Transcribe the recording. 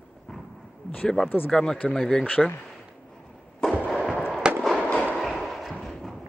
Dzisiaj warto zgarnąć ten największy.